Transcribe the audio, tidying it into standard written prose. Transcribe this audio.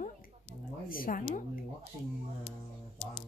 Mấy Xoắn. Liều vaccine toàn.